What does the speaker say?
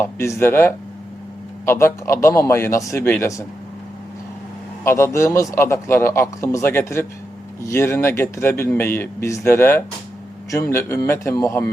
Bizlere adak adamamayı nasip eylesin. Adadığımız adakları aklımıza getirip yerine getirebilmeyi bizlere, cümle ümmeti Muhammed.